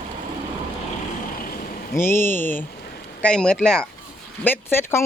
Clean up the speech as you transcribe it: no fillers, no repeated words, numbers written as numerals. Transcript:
นี่ ใกล้หมดแล้ว เบ็ดเสร็จของ